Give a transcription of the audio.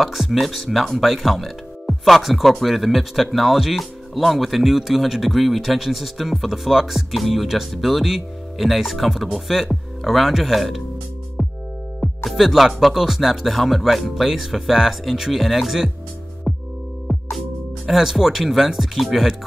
Flux MIPS mountain bike helmet. Fox incorporated the MIPS technology along with a new 300-degree retention system for the Flux, giving you adjustability, a nice comfortable fit around your head. The Fidlock buckle snaps the helmet right in place for fast entry and exit, and has 14 vents to keep your head